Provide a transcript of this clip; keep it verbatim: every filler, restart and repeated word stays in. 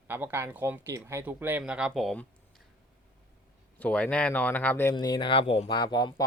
รับประกันคมกริบให้ทุกเล่มนะครับผม สวยแน่นอนนะครับเล่มนี้นะครับผมพาพร้อมป